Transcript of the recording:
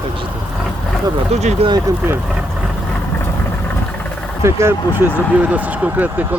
Także to. Dobra, tu gdzieś generalnie kempujemy. Te kempy się zrobiły dosyć konkretne.